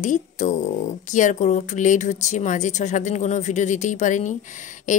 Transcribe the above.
তো কী আর করবো, একটু লেট হচ্ছে, মাঝে 6-7 দিন কোনো ভিডিও দিতেই পারিনি। এই।